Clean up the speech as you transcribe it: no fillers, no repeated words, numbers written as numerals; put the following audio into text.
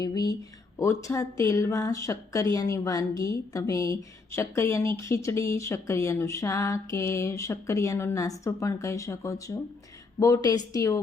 એવી ઓછા તેલમાં શક્કરિયાની વાનગી. તમે શક્કરિયાની ખીચડી, શક્કરિયાનું શાક કે શક્કરિયાનો નાસ્તો પણ કહી શકો છો. બહુ ટેસ્ટી એવો.